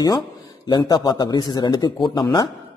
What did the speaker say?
Length of path of resistance ரெண்டுத்தையும் கூட்டினோம்னா.